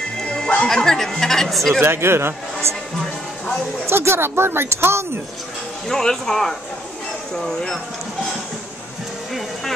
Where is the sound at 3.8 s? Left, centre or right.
Right.